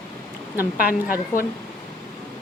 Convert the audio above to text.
น้ำปั่นค่ะทุกคน